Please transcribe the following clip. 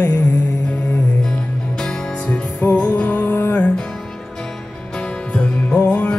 Waited for the morning.